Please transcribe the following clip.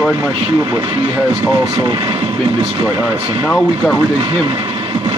My shield, but he has also been destroyed. All right, so now we got rid of him.